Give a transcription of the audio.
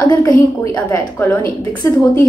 अगर कहीं कोई अवैध कॉलोनी विकसित होती।